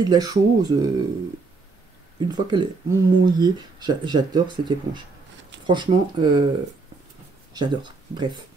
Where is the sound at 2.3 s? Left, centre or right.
Centre.